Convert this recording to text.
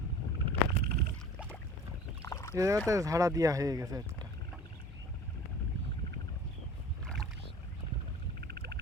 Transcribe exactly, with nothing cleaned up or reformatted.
এ জায়গাতে ঝাড়া দেওয়া হয়ে গেছে একটা।